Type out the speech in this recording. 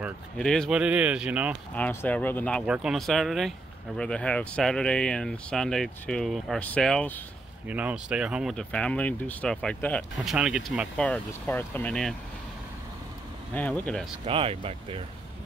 Work. It is what it is, you know. Honestly, I'd rather not work on a Saturday. I'd rather have Saturday and Sunday to ourselves, you know, stay at home with the family and do stuff like that. I'm trying to get to my car. This car is coming in. Man, look at that sky back there.